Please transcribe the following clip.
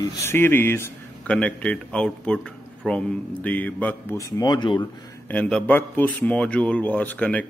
Series connected output from the Buckboost module, and the Buckboost module was connected.